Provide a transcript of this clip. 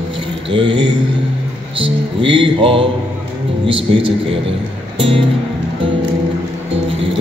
3 days we always be together.